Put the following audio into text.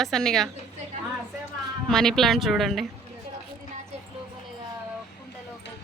సన్నీగా money plant చూడండి.